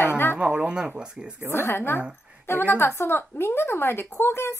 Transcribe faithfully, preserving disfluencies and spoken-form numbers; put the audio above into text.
いな。うん、まあ俺女の子が好きですけどね。そうやな。うん。でもなんかそのみんなの前で公言。